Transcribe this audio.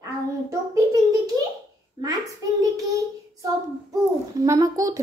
ଆଉ ଟୋପି ପିନ୍ଧିକି, ମାସ୍କ ପିନ୍ଧିକି ସବୁ। ମାମା କୋଉଥିରେ?